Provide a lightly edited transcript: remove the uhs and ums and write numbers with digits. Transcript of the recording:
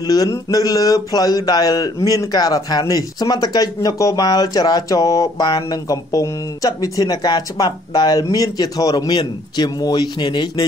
លឿននៅលើផ្លូវដែលមានការដ្ឋាននេះ។ សមត្ថកិច្ចនគរបាលចរាចរណ៍បាននឹងកំពុងចាត់វិធានការច្បាប់ដែលមានជាធរមាន។ ជាមួយគ្នានេះ នា